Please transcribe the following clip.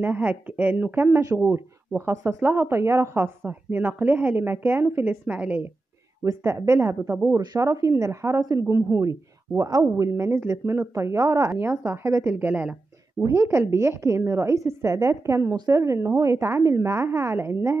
إنه كان مشغول، وخصص لها طيارة خاصة لنقلها لمكانه في الإسماعيلية، واستقبلها بطابور شرفي من الحرس الجمهوري. وأول ما نزلت من الطيارة يا صاحبة الجلالة. وهيكل بيحكي إن رئيس السادات كان مصر إن هو يتعامل معاها على إنها.